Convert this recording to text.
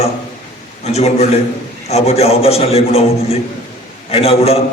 మంచిగా ఉంటుండే, కాకపోతే అవకాశాలు లేకుండా పోతుంది. అయినా కూడా.